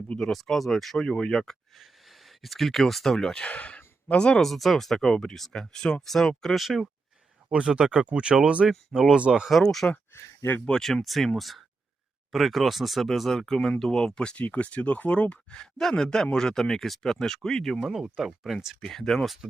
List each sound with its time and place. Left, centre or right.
0.2 s speech: centre
1.0 s speech: centre
3.4 s speech: left
4.4 s speech: centre
7.5 s speech: centre
9.5 s speech: centre; by 15.6 s left
15.6 s speech: centre
17.8 s speech: centre
18.8 s speech: centre